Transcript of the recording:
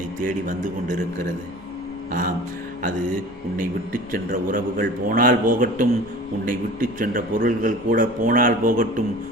தேடி வந்து கொண்டிருக்கிறது. ஆம், அது உன்னை விட்டு சென்ற உறவுகள் போனால் போகட்டும், உன்னை விட்டு சென்ற பொருள்கள் கூட போனால் போகட்டும்.